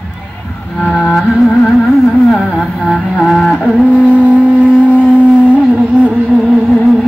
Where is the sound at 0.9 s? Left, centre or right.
Centre.